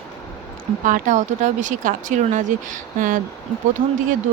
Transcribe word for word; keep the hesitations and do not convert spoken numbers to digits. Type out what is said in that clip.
পাটা অতটাও বেশি কাঁপছিল না যে প্রথম দিকে।